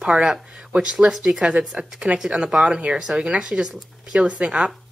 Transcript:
Part up, which lifts because it's connected on the bottom here. So you can actually just peel this thing up.